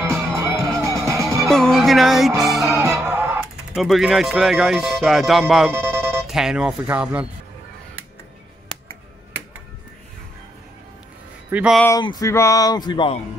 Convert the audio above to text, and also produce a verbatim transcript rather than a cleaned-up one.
Boogie Nights! No Boogie Nights for that, guys. Uh, down about ten off the cabinet. Free bomb, free bomb, free bomb.